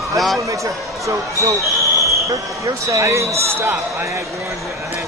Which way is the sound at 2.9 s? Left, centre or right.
Right.